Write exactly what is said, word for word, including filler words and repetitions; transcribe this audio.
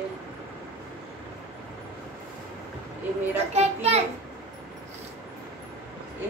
ये मेरा कुर्ती है। ये।